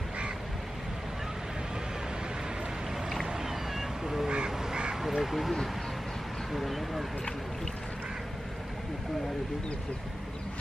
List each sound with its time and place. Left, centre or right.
3.3 s cat: centre
4.5 s crow: centre
5.0 s speech: centre